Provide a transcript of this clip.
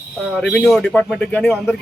Revenue డిపార్ట్మెంట్కి కానీ అందరికీ.